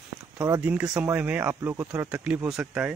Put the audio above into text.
थोड़ा दिन के समय में आप लोगों को थोड़ा तकलीफ हो सकता है।